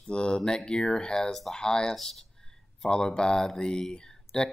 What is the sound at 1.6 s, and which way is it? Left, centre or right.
Speech, centre.